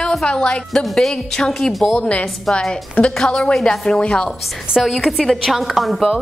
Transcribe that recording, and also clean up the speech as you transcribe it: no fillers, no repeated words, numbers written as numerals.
Know if I like the big chunky boldness, but the colorway definitely helps. So you could see the chunk on both.